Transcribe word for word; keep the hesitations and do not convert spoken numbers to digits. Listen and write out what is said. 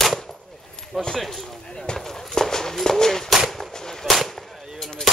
Or six. Okay. Yeah, you're gonna make.